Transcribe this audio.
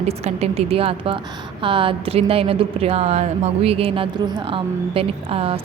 Discontent ಇದೆಯಾ ಅಥವಾ ಅದರಿಂದ ಏನಾದರೂ ಮಗುವಿಗೆ ಏನಾದರೂ.